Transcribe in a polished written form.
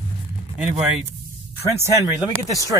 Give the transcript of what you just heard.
Anyway, Prince Henry, let me get this straight.